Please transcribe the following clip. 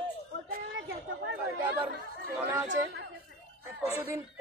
কালকে আবার করোনা আছে, পরশু দিন।